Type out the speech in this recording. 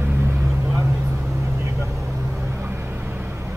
Главный береговод.